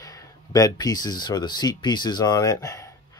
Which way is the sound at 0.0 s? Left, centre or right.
Centre.